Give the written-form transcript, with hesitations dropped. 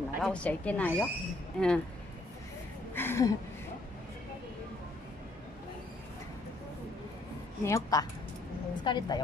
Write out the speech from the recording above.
倒しちゃいけないよ。うん。寝よっか。疲れたよ。